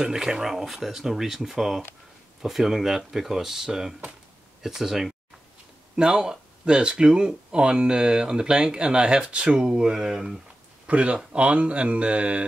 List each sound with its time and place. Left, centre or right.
0.0 s speech: centre
10.9 s speech: right